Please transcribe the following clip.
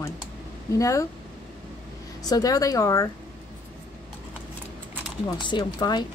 You know? So there they are. You want to see them fight?